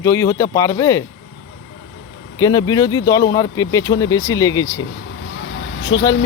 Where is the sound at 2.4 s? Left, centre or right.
Centre.